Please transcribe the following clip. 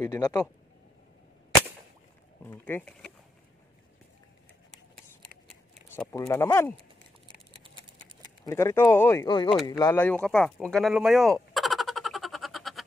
Pwede na to. Okay. Sapul na naman. Halika rito, oy, oy, oy. Lalayo ka pa. Huwag ka na lumayo.